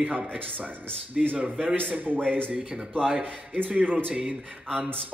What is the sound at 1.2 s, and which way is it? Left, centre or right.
Speech, centre.